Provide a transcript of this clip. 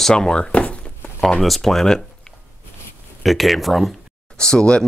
Somewhere on this planet it came from. So let